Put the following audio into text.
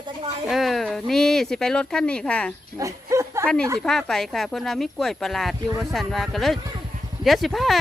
เออ นี่สิไปรถคันนี้ค่ะนี่คันนี้สิพาไปค่ะ เพิ่นว่ามีกล้วยประหลาดอยู่ว่าซั่นว่าก็เลย เดี๋ยวสิพา